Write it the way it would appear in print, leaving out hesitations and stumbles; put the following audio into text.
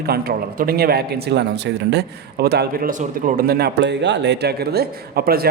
Controller തുടങ്ങിയ വാക്കൻസികൾ announce ചെയ്തിട്ടുണ്ട്. അപ്പോൾ താല്പര്യമുള്ള സുഹൃത്തുക്കൾ ഉടൻ തന്നെ അപ്ലൈ ചെയ്യുക, ലേറ്റ് ആക്കരുത്. അപ്ലൈ ചെയ്യാൻ.